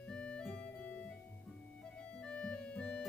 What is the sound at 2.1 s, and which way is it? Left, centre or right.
Organ, centre.